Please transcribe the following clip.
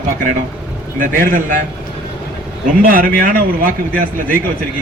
பார்க்குற இடம். இந்த தேர்தலில் ரொம்ப அருமையான ஒரு வாக்கு வித்தியாசத்துல ஜெயிக்க வச்சிருக்கீங்க.